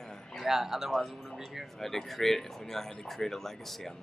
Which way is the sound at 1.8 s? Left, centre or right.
Centre.